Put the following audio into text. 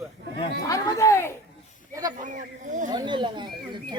பார்வதி, எதை போடுற? ஒண்ணும் இல்லைங்க.